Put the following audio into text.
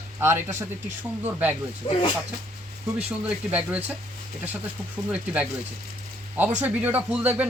আর এটার সাথে একটি সুন্দর ব্যাগ রয়েছে, দেখতে পাচ্ছেন খুবই সুন্দর একটি ব্যাগ রয়েছে, এটার সাথে খুব সুন্দর একটি ব্যাগ রয়েছে। অবশ্যই ভিডিওটা ফুল দেখবেন।